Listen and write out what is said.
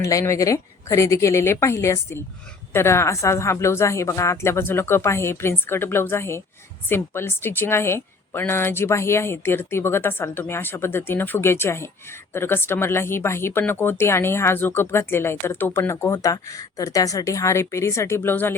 Online वगैरे खरेदी केलेले पाहिले असतील. तर असा हा ब्लाऊज आहे बघा. आतल्या बाजूला कप आहे, prince cut blouse आहे, सिम्पल स्टिचिंग आहे. पण जी बाही आहे तर ती बघत असाल तुम्ही, अशा पद्धतीनं फुग्याची आहे. तर कस्टमरला ही बाही पण नको होती आणि हा जो कप घातलेला आहे तर तो पण नको होता. तर त्यासाठी हा रिपेरीसाठी ब्लाऊज आलेला.